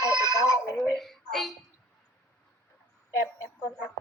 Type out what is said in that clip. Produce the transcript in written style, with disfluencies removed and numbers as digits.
ไอ้บ้าเอ้ย ไอ้ แอบแอบก่อนแอบ